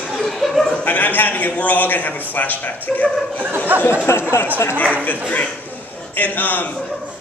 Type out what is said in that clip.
We're all going to have a flashback together. The whole group of us are going to go to fifth grade. And